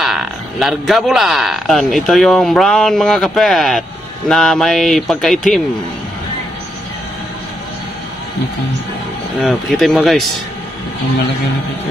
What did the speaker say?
Larga bola. Ito yung brown mga kapet na may pagkaitim. Pakita mo guys. Mukhang malaki-laki.